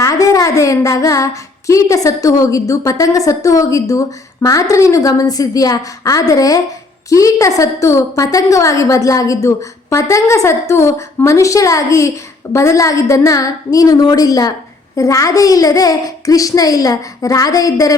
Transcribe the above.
ರಾಧೆ ರಾಧೆ ಎಂದಾಗ ಕೀಟ ಸತ್ತು ಹೋಗಿದ್ದು, ಪತಂಗ ಸತ್ತು ಹೋಗಿದ್ದು ಮಾತ್ರ ನೀನು ಗಮನಿಸಿದ್ದೀಯಾ. ಆದರೆ ಕೀಟ ಸತ್ತು ಪತಂಗವಾಗಿ ಬದಲಾಗಿದ್ದು, ಪತಂಗ ಸತ್ತು ಮನುಷ್ಯಳಾಗಿ ಬದಲಾಗಿದ್ದನ್ನು ನೀನು ನೋಡಿಲ್ಲ. ರಾಧೆ ಇಲ್ಲದೆ ಕೃಷ್ಣ ಇಲ್ಲ, ರಾಧೆ ಇದ್ದರೆ.